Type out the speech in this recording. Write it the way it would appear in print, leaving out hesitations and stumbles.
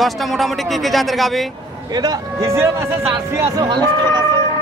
10টা মোটামুটি কি কি জাতের গাভী? এটা ফ্রিজিয়ান আছে, জার্সি আছে, হলস্টেইন আছে।